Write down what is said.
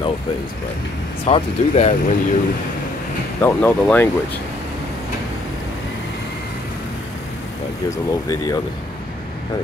Know things, but it's hard to do that when you don't know the language. But here's a little video to kind of